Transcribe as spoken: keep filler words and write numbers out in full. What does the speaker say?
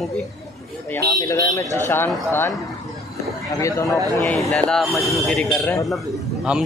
की। तो यहाँ मिल गए हमें जिशान खान। अब ये दोनों अपनी यही लैला मजनूगिरी कर रहे हैं। मतलब हम।